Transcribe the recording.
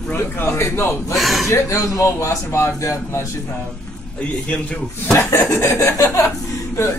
Run, Connor. Okay, no, like legit, there was a moment where I survived death and I shouldn't have. Him too.